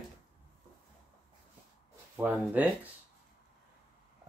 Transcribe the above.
One Dex.